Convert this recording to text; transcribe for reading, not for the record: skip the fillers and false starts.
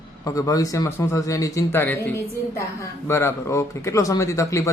Okay, ભવિષ્યમાં શું થશે એની ચિંતા રહેતી. એની ચિંતા, હા. બરાબર, ઓકે. કેટલો સમયથી તકલીફ?